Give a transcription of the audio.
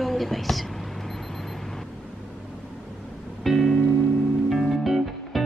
좋은 게 다 있어요.